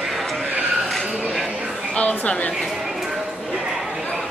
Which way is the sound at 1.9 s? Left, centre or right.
Left.